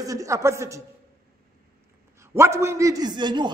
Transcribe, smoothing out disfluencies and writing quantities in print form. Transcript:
And apathetic. What we need is a new.